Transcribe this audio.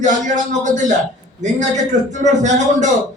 ജാതി കാണാൻ നോക്കത്തില്ല. നിങ്ങൾക്ക് ക്രിസ്തുവിനോട് സ്നേഹമുണ്ടോ?